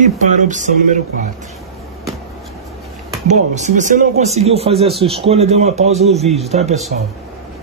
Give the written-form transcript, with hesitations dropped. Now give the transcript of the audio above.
E para a opção número 4. Bom, se você não conseguiu fazer a sua escolha, dê uma pausa no vídeo, tá, pessoal?